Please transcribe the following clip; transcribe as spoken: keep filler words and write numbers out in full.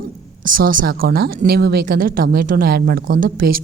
Sauce ಹಾಕೋಣ. ನಿಮಗೆ ಬೇಕಂದರೆ ಟೊಮೆಟೊನ ಆ್ಯಡ್ ಮಾಡ್ಕೊಂಡು ಪೇಸ್ಟ್.